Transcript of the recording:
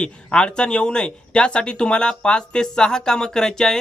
अडचण येऊ नये त्यासाठी तुम्हाला 5 ते 6 कामं करायची आहेत.